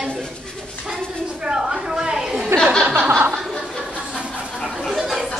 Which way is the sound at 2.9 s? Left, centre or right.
Right.